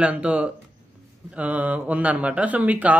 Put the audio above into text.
ఎంతో ఉందన్నమాట. సో మీకు.